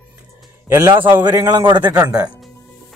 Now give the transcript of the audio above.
എല്ലാ സൗകര്യങ്ങളും കൊടുത്തിട്ടുണ്ട്.